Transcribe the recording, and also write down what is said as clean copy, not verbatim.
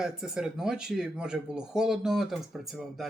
Це серед ночі, може, було холодно, там спрацював датчик.